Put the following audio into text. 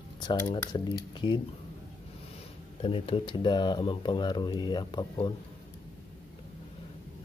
Sangat sedikit, dan itu tidak mempengaruhi apapun.